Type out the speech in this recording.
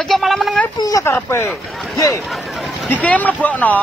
Iki malah meneng ae piye karepe? Ye. Iki mlebokno.